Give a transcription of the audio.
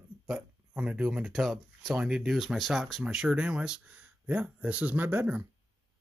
But I'm going to do them in the tub. That's all I need to do is my socks and my shirt anyways. Yeah, this is my bedroom.